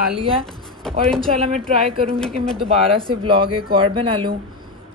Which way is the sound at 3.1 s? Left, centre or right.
Centre.